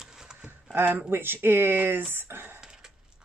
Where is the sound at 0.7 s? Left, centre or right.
Right.